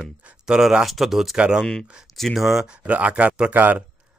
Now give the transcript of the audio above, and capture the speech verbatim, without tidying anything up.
तर राष्ट्रध्वजका रङ, चिन्ह र आकार प्रकार।